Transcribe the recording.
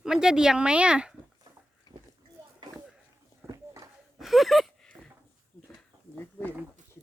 มันจะเดี่ยงไหมอ่ะ ไม่เห็น